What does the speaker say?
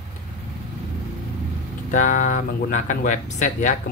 Kita menggunakan website ya.